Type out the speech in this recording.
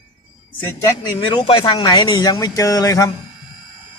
เสียแจ็คนี่ไม่รู้ไปทางไหนนี่ยังไม่เจอเลยครับ